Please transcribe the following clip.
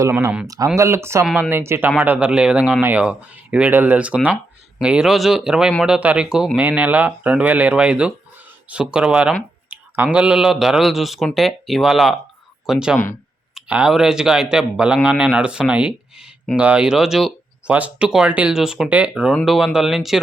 మనం అంగళ్ళకు సంబంధించి టమాటా ధరలు ఏ విధంగా ఉన్నాయో ఈ వీడియోలో తెలుసుకుందాం. ఇంకా ఈరోజు 23వ తారీఖు మే నెల 2025 శుక్రవారం. అంగళ్ళలో ధరలు చూసుకుంటే ఇవాళ కొంచెం యావరేజ్గా అయితే బలంగానే నడుస్తున్నాయి. ఇంకా ఈరోజు ఫస్ట్ క్వాలిటీలు చూసుకుంటే 200 నుంచి.